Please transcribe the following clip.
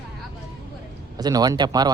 પછી ને one tap મારવા.